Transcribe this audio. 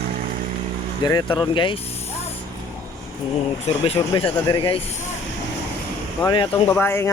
Dire taron, guys. Survey-survey sa ta dire, guys. Mao ni atong babae nga.